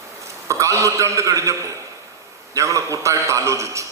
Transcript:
ഇപ്പൊ കാൽ നൂറ്റാണ്ട് കഴിഞ്ഞപ്പോൾ ഞങ്ങൾ കൂട്ടായിട്ട് ആലോചിച്ചു.